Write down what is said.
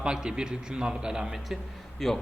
Diye bir hükümdarlık alameti yok.